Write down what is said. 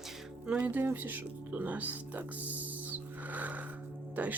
Ну і дивимося, що тут у нас так. Так.